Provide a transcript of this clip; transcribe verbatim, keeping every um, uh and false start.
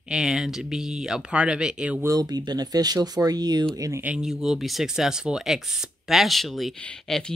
and be a part of it. It will be beneficial for you, and, and you will be successful, especially if you